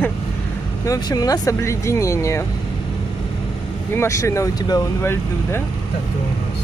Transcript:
Ну, в общем, у нас обледенение. И машина у тебя вон во льду, да? Так у нас.